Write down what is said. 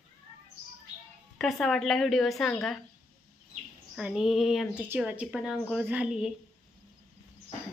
कसा वाटला व्हिडिओ सांगा. आणि आमच्या चिवाची पण आंघोळ झाली आहे.